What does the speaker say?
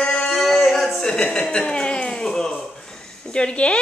Yay, Hudson! Whoa. Do it again.